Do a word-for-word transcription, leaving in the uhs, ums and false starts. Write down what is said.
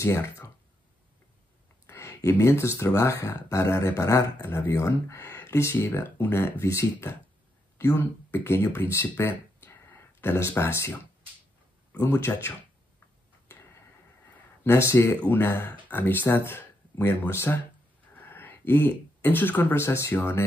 Desierto. Y mientras trabaja para reparar el avión, recibe una visita de un pequeño príncipe del espacio, un muchacho. Nace una amistad muy hermosa y en sus conversaciones